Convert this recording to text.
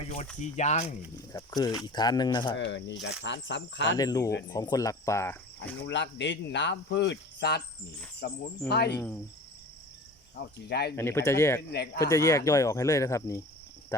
ประโยชน์ที่ยางนี่ ครับคืออีกฐานหนึ่งนะครับ เออนี่แหละฐานสำคัญ การเรียนรู้ของคนหลักป่า อนุรักษ์ดินน้ำพืชสัตว์นี่สมุนไพร อืม เอาสิได้ อันนี้เพิ่นจะแยก เพิ่นจะแยกย่อยออกให้เลยนะครับ นี่